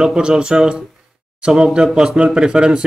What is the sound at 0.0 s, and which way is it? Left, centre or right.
Speech, centre.